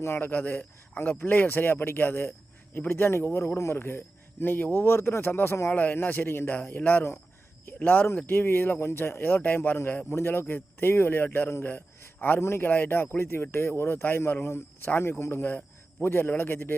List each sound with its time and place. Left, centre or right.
0.2 s a man's voice: left
3.8 s a man's voice: left